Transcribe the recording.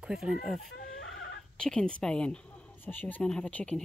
Equivalent of chicken spaying. So she was going to have a chicken.